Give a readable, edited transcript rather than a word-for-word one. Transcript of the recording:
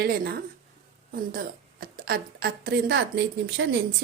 ಬೇಳೆನ ಒಂದು 10ರಿಂದ 15 ನಿಮಿಷ ನೆನೆಸಿ.